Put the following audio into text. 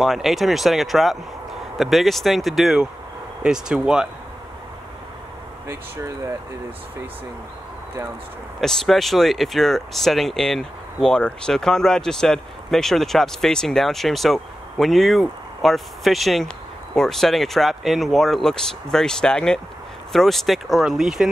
Anytime you're setting a trap, the biggest thing to do is to what? Make sure that it is facing downstream. Especially if you're setting in water. So Conrad just said, make sure the trap's facing downstream. So when you are fishing or setting a trap in water, it looks very stagnant, throw a stick or a leaf in.